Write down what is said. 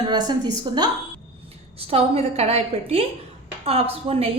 రసం తీసుకుందాం. స్టవ్ మీద కడాయి పెట్టి హాఫ్ స్పూన్ నెయ్యి.